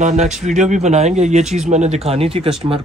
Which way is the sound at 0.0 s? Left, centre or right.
Right.